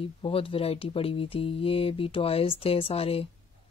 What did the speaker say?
बहुत वैरायटी पड़ी हुई थी। ये भी टॉयज़ थे सारे।